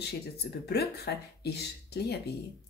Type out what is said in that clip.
Unterschiede zu überbrücken, ist die Liebe.